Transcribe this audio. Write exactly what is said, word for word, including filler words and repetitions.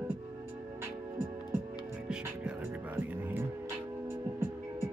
Make sure we got everybody in here.